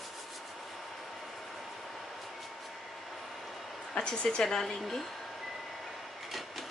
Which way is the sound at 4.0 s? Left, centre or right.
Left.